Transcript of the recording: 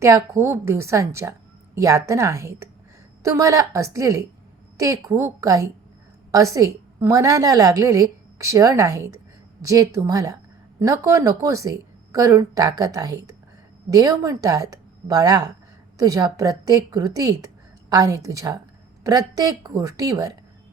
त्या खूप दिवसांच्या यातना आहेत. तुम्हाला असलेले ते खूप काही असे मनाला लागलेले क्षण आहेत जे तुम्हाला नको नकोसे करून टाकत आहेत. देव म्हणतात, बाळा, तुझ्या प्रत्येक कृतीत आणि तुझ्या प्रत्येक गोष्टीवर.